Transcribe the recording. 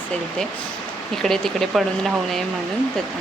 असेल ते इकडे तिकडे पडून राहू नये म्हणून. तर.